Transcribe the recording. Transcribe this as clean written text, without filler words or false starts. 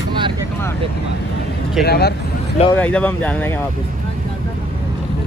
लो guys अब हम जाने लगे वापस।